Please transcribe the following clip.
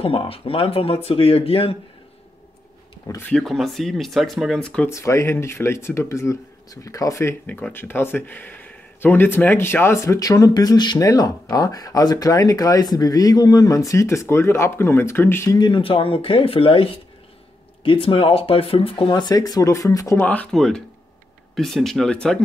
4,8, um einfach mal zu reagieren. Oder 4,7, ich zeige es mal ganz kurz, freihändig, vielleicht zittert ein bisschen zu viel Kaffee, ne Quatsch, eine Tasse. So, und jetzt merke ich, ja, es wird schon ein bisschen schneller. Ja? Also kleine kreisende Bewegungen, man sieht, das Gold wird abgenommen. Jetzt könnte ich hingehen und sagen, okay, vielleicht geht es mir ja auch bei 5,6 oder 5,8 Volt. Bisschen schneller. Ich zeige